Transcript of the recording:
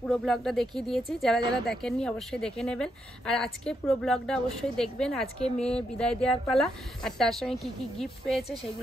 পুরো ব্লগটা দেখিয়ে দিয়েছি, যারা যারা দেখেননি অবশ্যই দেখে নেবেন। আর আজকে পুরো ব্লগটা অবশ্যই দেখবেন। আজকে মেয়ে বিদায় দেওয়ার পালা, আর তার সঙ্গে কি কি গিফট পেয়েছে সেগুলো।